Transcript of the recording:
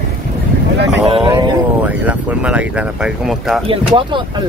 Oh, ahí la forma de la guitarra, para ver cómo está. Y el 4 al